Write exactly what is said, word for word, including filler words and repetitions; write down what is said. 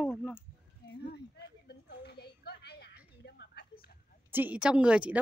Bình thường vậy có ai làm gì đâu mà bà cứ sợ. Chị trong người chị đâu.